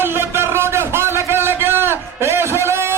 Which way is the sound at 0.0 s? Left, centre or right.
Right.